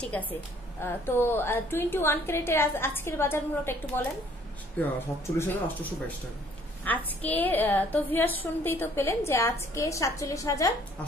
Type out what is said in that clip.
ঠিক আছে। তো 21 ক্যারেটের আজকের বাজার মূল্যটা একটু বলেন। 47,822 টাকা। আজকে তো ভিউয়ার্স শুনতেই তো পেলেন যে আজকে 47,000।